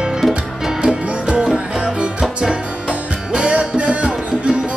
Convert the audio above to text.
We're gonna have a good time way down in New